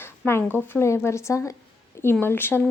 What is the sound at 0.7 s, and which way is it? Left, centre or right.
Speech, left.